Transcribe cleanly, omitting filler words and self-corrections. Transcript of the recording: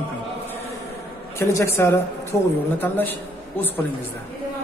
Kelajak sari to'g'ri yo'lni tanlash o'z qo'lingizda.